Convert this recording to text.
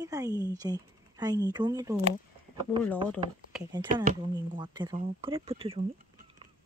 사이에 이제 다행히 종이도 뭘 넣어도 이렇게 괜찮은 종이인 것 같아서 크래프트 종이?